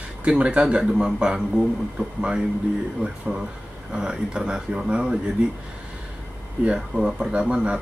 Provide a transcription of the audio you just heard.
Mungkin mereka agak demam panggung untuk main di level internasional. Jadi ya babak pertama.